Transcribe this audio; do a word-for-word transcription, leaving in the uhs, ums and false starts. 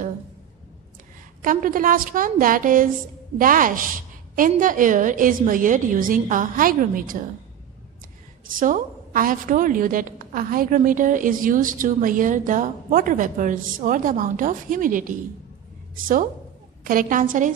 Come to the last one, that is dash in the air is measured using a hygrometer. So I have told you that a hygrometer is used to measure the water vapors or the amount of humidity. So correct answer is